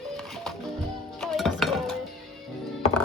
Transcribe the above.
O, jest biały.